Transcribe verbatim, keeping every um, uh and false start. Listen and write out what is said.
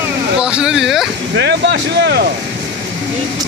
Başını niyə? Nəyə başını?